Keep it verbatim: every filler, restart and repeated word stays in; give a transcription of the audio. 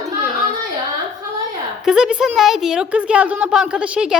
Mən anayam, xalayam. Qıza bilsən nə deyir? O qız gəldi ona bankada şey.